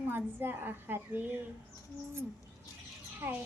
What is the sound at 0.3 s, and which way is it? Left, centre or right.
Speech, right.